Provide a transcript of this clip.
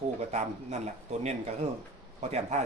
คู่ก็ตามนั่นแหละตัวเน้นก็คือพอเตรียมท่า